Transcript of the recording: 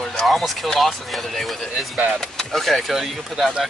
I almost killed Austin the other day with it. It's bad. Okay, Cody, you can put that back.